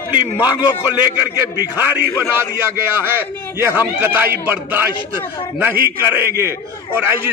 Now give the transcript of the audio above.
अपनी मांगों को लेकर के भिखारी बना दिया गया है। ये हम कतई बर्दाश्त नहीं करेंगे। और एलजी।